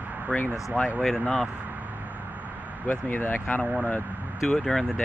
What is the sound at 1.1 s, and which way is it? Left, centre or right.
Speech, centre.